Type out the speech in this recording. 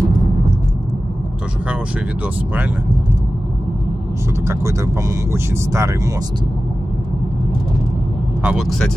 Тоже хороший видос, правильно? Что-то какой-то, по-моему, очень старый мост. А вот, кстати,